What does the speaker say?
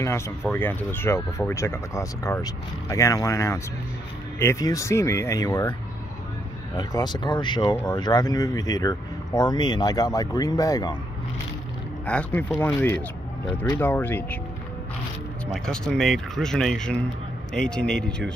Announcement before we get into the show, before we check out the classic cars. Again, I want to announce, if you see me anywhere at a classic car show or a drive-in movie theater, or me and I got my green bag on, ask me for one of these. They're $3 each. It's my custom-made Cruiser Nation 1882.